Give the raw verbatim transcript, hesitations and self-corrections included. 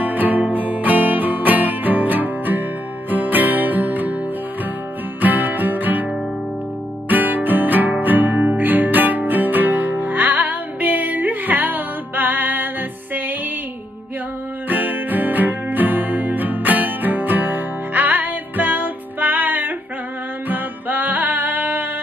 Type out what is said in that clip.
I've been held by the Savior. I felt fire from above.